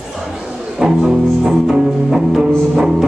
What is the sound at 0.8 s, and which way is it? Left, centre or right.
Music, centre.